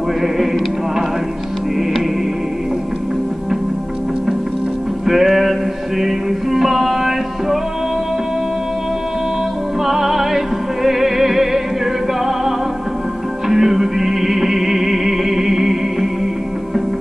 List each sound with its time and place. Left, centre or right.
5.0 s music: centre
9.8 s music: centre
13.5 s music: centre